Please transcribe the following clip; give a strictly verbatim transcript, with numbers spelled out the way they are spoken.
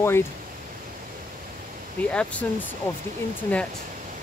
The absence of the internet.